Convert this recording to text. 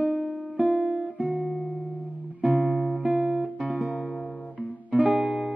(no speech)